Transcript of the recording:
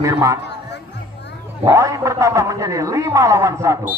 Firman. Poin bertambah menjadi 5 lawan 1.